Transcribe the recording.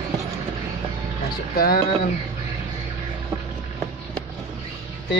Masukkan.